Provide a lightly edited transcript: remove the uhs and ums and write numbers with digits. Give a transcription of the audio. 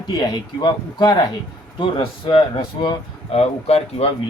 आहे किंवा उकार आहे तो ऱ्हस्व उकार किंवा.